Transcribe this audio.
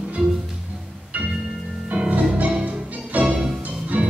(no speech)